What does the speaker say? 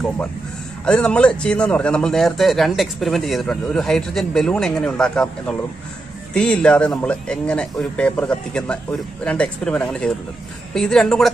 ബോംബാണ്. അതിന് നമ്മൾ ചെയ്യുന്നതെന്ന് പറഞ്ഞാൽ നമ്മൾ നേരത്തെ രണ്ട് എക്സ്പെരിമെൻറ്റ് ചെയ്തിട്ടുണ്ട്. ഒരു ഹൈഡ്രജൻ ബലൂൺ എങ്ങനെ ഉണ്ടാക്കാം എന്നുള്ളതും തീയില്ലാതെ നമ്മൾ എങ്ങനെ ഒരു പേപ്പർ കത്തിക്കുന്ന ഒരു രണ്ട് എക്സ്പെരിമെൻറ്റ് അങ്ങനെ ചെയ്തിട്ടുണ്ട്. അപ്പോൾ ഇത് രണ്ടും കൂടെ